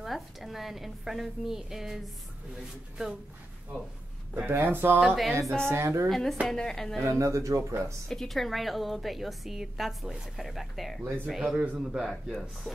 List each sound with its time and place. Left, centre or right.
0.0 s a woman's voice: centre
3.0 s speech: centre
4.5 s speech: right
5.0 s a woman's voice: centre
5.7 s a woman's voice: right
6.0 s a woman's voice: centre
7.2 s speech: right
8.1 s a woman's voice: centre
11.6 s speech: right
12.0 s a woman's voice: centre